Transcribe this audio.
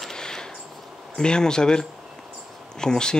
Veamos a ver, como siempre.